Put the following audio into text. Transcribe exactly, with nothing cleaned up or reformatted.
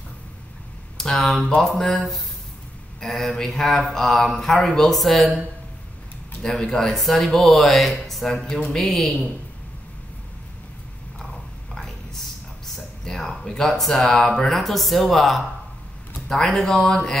Um, Bournemouth, and we have um, Harry Wilson. Then we got a Sunny Boy, Son Heung-min. Oh, he's upside down. We got uh, Bernardo Silva, Dynagon,